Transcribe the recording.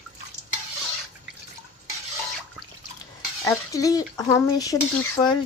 Actually हम Asian people.